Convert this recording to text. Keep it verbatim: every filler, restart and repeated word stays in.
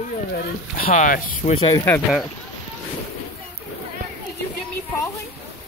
Gosh, wish I had that. Did you get me falling?